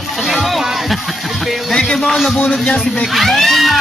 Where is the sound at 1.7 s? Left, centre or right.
Centre.